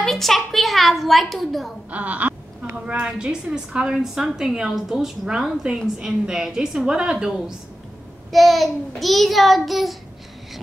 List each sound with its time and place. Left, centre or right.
0.0 s a woman's voice: centre
1.9 s a woman's voice: right
8.3 s child singing: centre